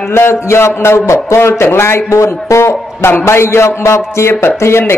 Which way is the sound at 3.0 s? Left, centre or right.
Left.